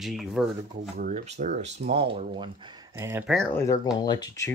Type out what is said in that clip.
Vertical Gripz. They're a smaller one, and apparently they're going to let you